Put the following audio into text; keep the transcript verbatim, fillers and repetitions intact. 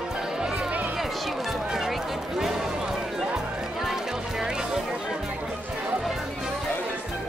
Yeah, she was a very good friend of mine, and I felt very honored that I could.